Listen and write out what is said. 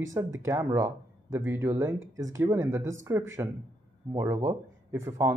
Reset the camera. The video link is given in the description. Moreover, if you found